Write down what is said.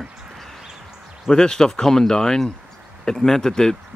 With this stuff coming down, it meant that the